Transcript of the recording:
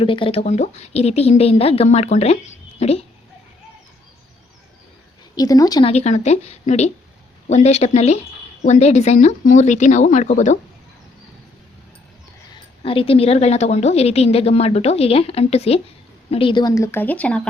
ಬೇಕಾದ್ರೆ ತೊಗೊಂಡು ಈ ರೀತಿ ಹಿಂದೆಯಿಂದ ಗಮ್ ಮಾಡಿಕೊಂಡ್ರೆ ನೋಡಿ, ಇದನ್ನು ಚೆನ್ನಾಗಿ ಕಾಣುತ್ತೆ. ನೋಡಿ, ಒಂದೇ ಸ್ಟೆಪ್ನಲ್ಲಿ ಒಂದೇ ಡಿಸೈನ್ನು ಮೂರು ರೀತಿ ನಾವು ಮಾಡ್ಕೋಬೋದು. ಆ ರೀತಿ ಮಿರರ್ಗಳನ್ನ ತೊಗೊಂಡು ಈ ರೀತಿ ಹಿಂದೆ ಗಮ್ ಮಾಡಿಬಿಟ್ಟು ಹೀಗೆ ಅಂಟಿಸಿ ನೋಡಿ, ಇದು ಒಂದು ಲುಕ್ಕಾಗಿ ಚೆನ್ನಾಗಿ.